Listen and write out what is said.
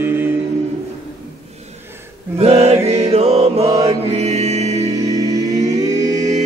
Begging on my knees.